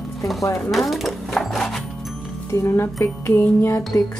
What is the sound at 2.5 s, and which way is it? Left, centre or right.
Speech, left.